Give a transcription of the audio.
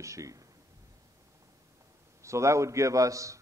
Sheet. So that would give us